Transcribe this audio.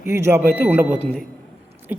ఈ జాబ్ అయితే ఉండబోతుంది.